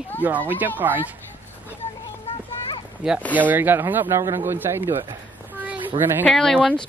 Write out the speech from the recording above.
Yeah, what's up, guys? Yeah, we already got it hung up. Now we're going to go inside and do it. We're going to hang up more. Apparently one's